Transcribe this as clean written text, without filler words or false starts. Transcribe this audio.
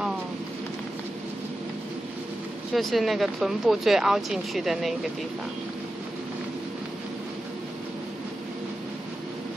哦，就是那个臀部最凹进去的那个地方。